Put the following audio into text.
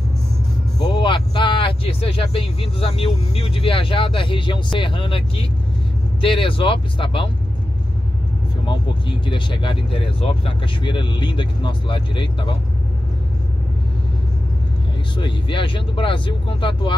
Boa tarde, sejam bem-vindos à minha humilde viajada, região serrana aqui, Teresópolis, tá bom? Vou filmar um pouquinho aqui da chegada em Teresópolis, uma cachoeira linda aqui do nosso lado direito, tá bom? É isso aí, viajando o Brasil com tatuagem.